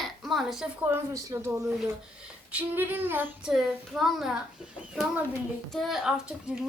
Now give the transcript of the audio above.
Maalesef koronavirüsle doluydu. Çinlilerin yaptığı planla birlikte artık dünya